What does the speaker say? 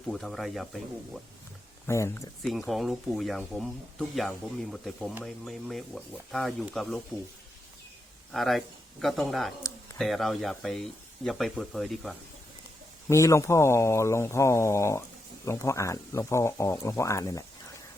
ปู่ทำอะไรอย่าไปโอ้อวด แม่น สิ่งของหลวงปู่อย่างผมทุกอย่างผมมีหมดแต่ผมไม่อวดถ้าอยู่กับหลวงปู่ อะไรก็ต้องได้ แต่เราอย่าไปเปิดเผยดีกว่า มีหลวงพ่ออาจหลวงพ่อออกหลวงพ่ออาจนี่แหละ